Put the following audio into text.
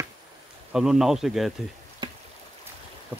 हम लोग नाव से गए थे।